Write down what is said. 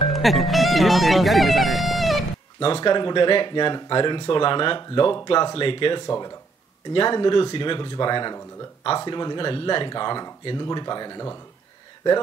നമസ്കാരം കൂട്ടുകാരെ, ഞാൻ അരുൺ സോളാണ്. ലോ ക്ലാസ്സിലേക്ക് സ്വാഗതം. ഞാൻ ഇന്നൊരു സിനിമയെക്കുറിച്ച് പറയാനാണ് വന്നത്. ആ സിനിമ നിങ്ങളെല്ലാവരും കാണണം എന്നും കൂടി പറയാനാണ് വന്നത്. വേറെ